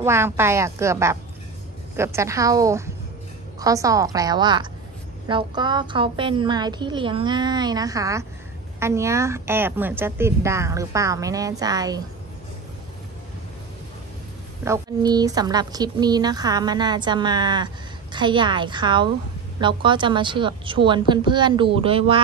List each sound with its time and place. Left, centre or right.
0.0 s a woman's voice: centre
14.6 s a woman's voice: centre